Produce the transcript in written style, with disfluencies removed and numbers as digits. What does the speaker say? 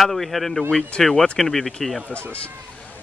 Now that we head into week 2, what's going to be the key emphasis?